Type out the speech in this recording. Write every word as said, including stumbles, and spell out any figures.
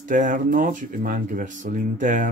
Esterno, ma anche verso l'interno.